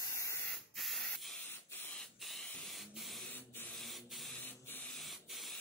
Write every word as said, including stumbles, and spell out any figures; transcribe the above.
(no speech)